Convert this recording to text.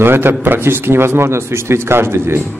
Но это практически невозможно осуществить каждый день.